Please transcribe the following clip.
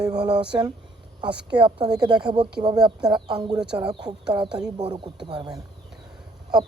ভালো আছেন। আজকে আপনাদেরকে দেখাবো কিভাবে আপনারা আঙ্গুরের চারা খুব তাড়াতাড়ি বড় করতে পারবেন।